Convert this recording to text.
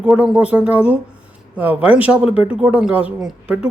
కోసం కాదు, వైన్ షాపులు పెట్టుకోవడం కాదు.